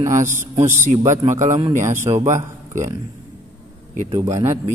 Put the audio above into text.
Usibat maka lamun diasobahkeun itu banat.